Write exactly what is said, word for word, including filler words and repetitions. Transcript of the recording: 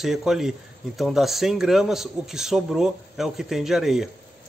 Seco ali. Então, das cem gramas, o que sobrou é o que tem de areia.